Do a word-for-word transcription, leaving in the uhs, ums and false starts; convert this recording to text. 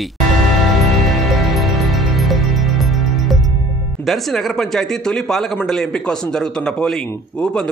దర్శి నగర పంచాయతీ తొలి పాలక మండలి ఎంపిక కోసం జరుగుతున్న పోలింగ్ ఊపందుకుంది.